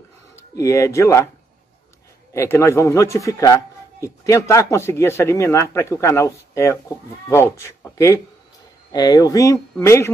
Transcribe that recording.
E é de lá que nós vamos notificar e tentar conseguir essa liminar para que o canal volte, ok? Eu vim mesmo.